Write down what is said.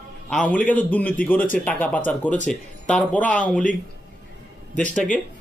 আওয়ামী লীগ এত দুর্নীতি করেছে, টাকা পাচার করেছে, তারপরও আওয়ামী লীগ দেশটাকে